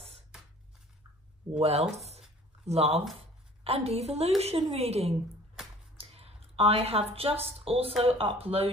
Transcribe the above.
Wealth, love, and evolution reading. I have just also uploaded.